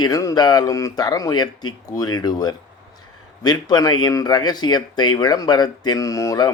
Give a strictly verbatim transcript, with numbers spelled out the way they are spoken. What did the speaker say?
இருந்தாலும் தரமுயர்த்தி கூறிடுவர். விற்பனையின் ரகசியத்தை விளம்பரத்தின் மூலம்.